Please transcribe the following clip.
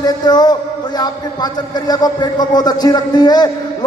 लेते हो तो ये आपकी पाचन क्रिया को, पेट को बहुत अच्छी रखती है।